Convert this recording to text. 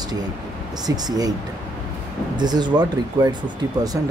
68. This is what required 50%.